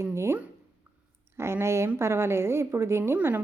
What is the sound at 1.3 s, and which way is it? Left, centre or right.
A woman's voice, right.